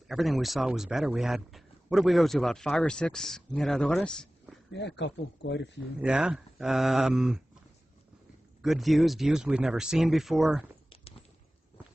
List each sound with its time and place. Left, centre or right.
0.1 s speech: centre
4.7 s speech: left
5.9 s speech: centre
8.6 s speech: centre